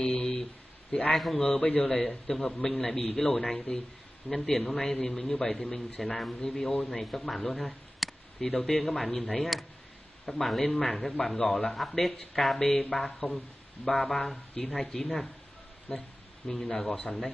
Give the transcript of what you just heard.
Thì ai không ngờ bây giờ là trường hợp mình lại bị cái lỗi này, thì nhân tiện hôm nay thì mình như vậy thì mình sẽ làm cái video này cho các bạn luôn ha. Thì đầu tiên các bạn nhìn thấy ha, các bạn lên mạng các bạn gõ là update KB3033929 ha. Đây, mình là gõ sẵn đây.